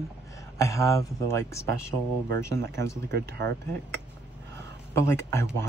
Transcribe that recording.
I have the like special version that comes with a guitar pick, but like I want